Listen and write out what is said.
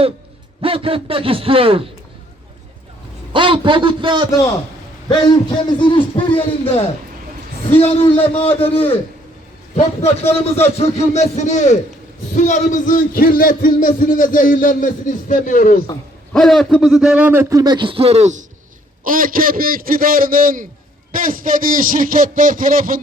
Yok etmek istiyor. Alpagut ve Ada ve ülkemizin hiçbir yerinde siyanürle madeni topraklarımıza çökülmesini, sularımızın kirletilmesini ve zehirlenmesini istemiyoruz. Hayatımızı devam ettirmek istiyoruz. AKP iktidarının beslediği şirketler tarafından.